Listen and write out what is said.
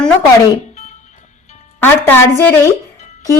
করে। আর তার জেরেই।